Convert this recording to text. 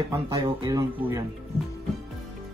Pantay, okay lang po yan.